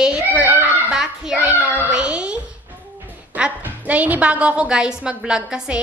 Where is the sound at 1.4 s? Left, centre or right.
Right.